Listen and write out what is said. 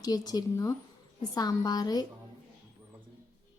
വെച്ചിരുന്നു. സാമ്പാർ.